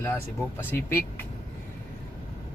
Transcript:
Cebu Pacific.